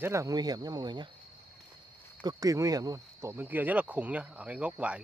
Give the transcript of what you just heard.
Rất là nguy hiểm nha mọi người nhé. Cực kỳ nguy hiểm luôn. Tổ bên kia rất là khủng nhá, ở cái gốc vải.